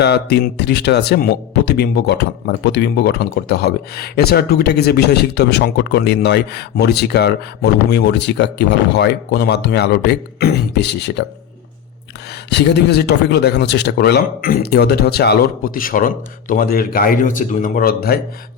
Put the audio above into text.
3 star আছে প্রতিবিম্ব গঠন, মানে প্রতিবিম্ব গঠন করতে হবে। এছাড়া টুকিটাকি যে বিষয় শিখতে হবে, সংকটকোণ নির্ণয়, মরীচিকার মরুভূমি মরীচিকা কীভাবে হয়, কোনো মাধ্যমে আলোর বেগ বেশি, সেটা। শিক্ষার্থীবৃন্দ, যে টপিকগুলো দেখানোর চেষ্টা করলাম, এই অধ্যায়টা হচ্ছে আলোর প্রতিসরণ। তোমাদের গাইডে হচ্ছে 2 নম্বর অধ্যায়।